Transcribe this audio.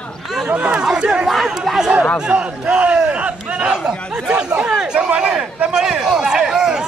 تم عليه تم عليه.